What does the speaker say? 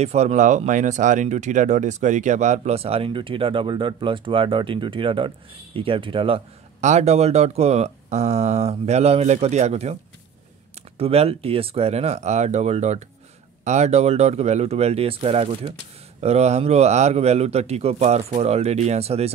यही फर्मुला हो, minus r into theta dot square e cap r plus r into theta double dot plus two r dot into theta dot e cap theta। ल, are double डटको value हामीलाई कति आएको थियो? 12 T square, होइन? R double डटको value 12 T square आएको थियो र हाम्रो आरको value त टीको पावर 4 अलरेडी यहाँ छँदैछ।